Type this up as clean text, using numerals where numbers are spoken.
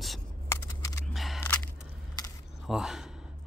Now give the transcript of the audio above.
Ó.